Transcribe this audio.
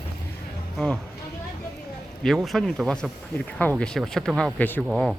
외국 손님도 와서 이렇게 하고 계시고 쇼핑하고 계시고.